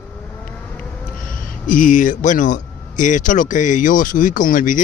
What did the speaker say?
Y bueno, esto es lo que yo subí con el video.